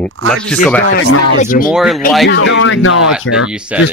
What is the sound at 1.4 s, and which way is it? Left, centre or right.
Speech, left.